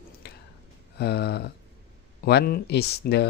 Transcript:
One is the